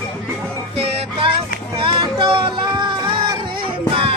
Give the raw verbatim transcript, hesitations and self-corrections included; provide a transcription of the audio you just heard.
ᱴᱚᱞᱟ ᱨᱮᱢᱟ।